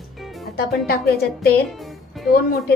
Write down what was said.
आता आपण टाकू याच्यात तेल. 2 मोठे.